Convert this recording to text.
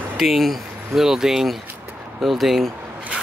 Ding, little ding, little ding.